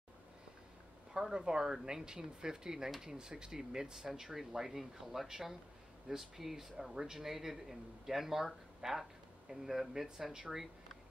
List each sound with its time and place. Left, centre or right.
1.1 s speech: centre